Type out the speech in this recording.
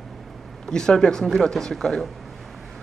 이스라엘 백성들이 어땠을까요?